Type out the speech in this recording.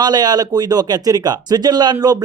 హిమాలయాలకు ఇది ఒక హెచ్చరిక. స్విట్జర్లాండ్ లో.